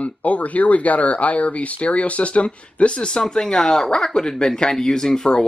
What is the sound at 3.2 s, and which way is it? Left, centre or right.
Speech, left.